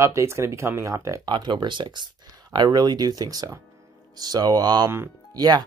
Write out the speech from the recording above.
Update's going to be coming up October 6th. I really do think so. So, yeah.